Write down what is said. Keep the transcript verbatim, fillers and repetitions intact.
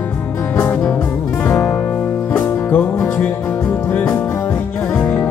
Câu chuyện cứ thế phai nhanh.